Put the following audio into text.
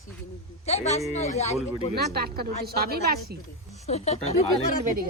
এই গোল বেরিয়ে গেল। না, টাটকা রুটি সবই বাসি। গোটা গালে। বেরিয়ে।